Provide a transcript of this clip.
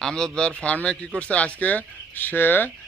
আমজাদ ভাইয়ের ফার্মে কি করছে আজকে সে?